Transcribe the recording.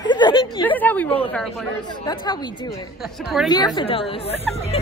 Thank you. This is how we roll at Farrah Players. That's how we do it. Supporting Beer Fidelis.